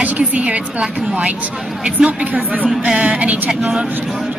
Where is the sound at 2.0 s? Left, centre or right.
Centre.